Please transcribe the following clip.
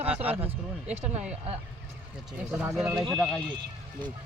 আর কাজ করবো না। এক্সট্রা নাই। ঠিক আছে। আগে 250 টাকা।